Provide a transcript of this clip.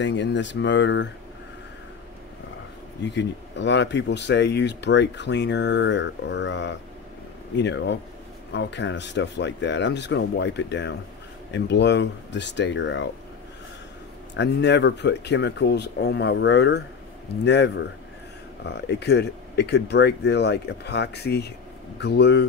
In this motor, you can, a lot of people say use brake cleaner or you know, all kind of stuff like that. I'm just going to wipe it down and blow the stator out. I never put chemicals on my rotor, never. It could break the like epoxy glue.